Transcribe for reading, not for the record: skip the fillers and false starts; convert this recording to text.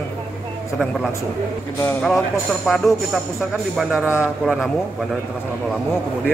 Sedang berlangsung. Kalau pos terpadu kita pusatkan di Bandara Kuala Namu, Bandara Internasional Kuala Namu. Kemudian